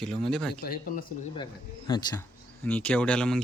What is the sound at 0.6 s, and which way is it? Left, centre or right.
Speech, left.